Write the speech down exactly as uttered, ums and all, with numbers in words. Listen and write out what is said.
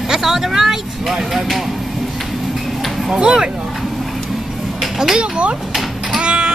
That's all the right. Right, right more. Forward. A little more.